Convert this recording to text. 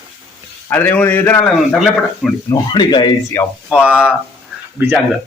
ಆದ್ರೆ ಇವನು ಇದನ್ನಲ್ಲ, ಇವನು ತರಲೆ ಪಟ. ನೋಡಿ ನೋಡಿ ಗೈಸ್, ಅಪ್ಪ ಬಿಜಾಗ್ದ.